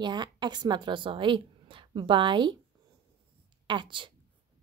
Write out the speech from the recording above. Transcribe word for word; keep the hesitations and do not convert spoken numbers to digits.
यहाँ एक्स मात्र छ है, बाई एच।